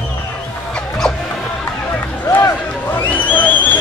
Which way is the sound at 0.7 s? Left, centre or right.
Centre.